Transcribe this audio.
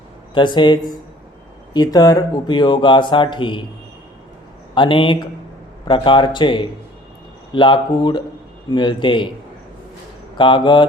तसेच इतर उपयोगासाठी अनेक प्रकारचे लाकूड मिळते. कागद.